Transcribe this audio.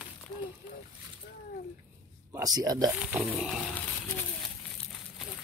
Masih ada ini.